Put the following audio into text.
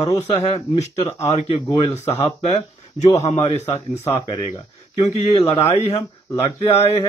भरोसा है mister RK Goyal साहब पे, जो हमारे साथ इंसाफ करेगा, क्योंकि ये लड़ाई हम लड़ते आए हैं।